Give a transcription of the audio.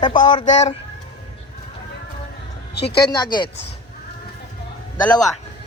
Pa-order. Chicken nuggets. Dalawa.